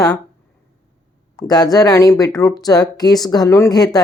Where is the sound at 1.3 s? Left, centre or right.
Centre.